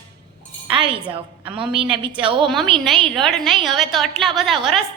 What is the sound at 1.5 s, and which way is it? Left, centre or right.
Speech, right.